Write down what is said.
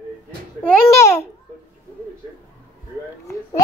Ne?